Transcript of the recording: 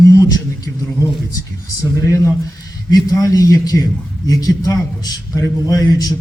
Мучеників Дрогобицьких Северина, Віталія Якима, які також, перебуваючи